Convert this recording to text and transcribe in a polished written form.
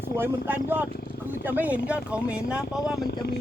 สวยเหมือนกันยอดคือจะไม่เห็นยอดเขาเหม็นนะ เพราะว่ามันจะมี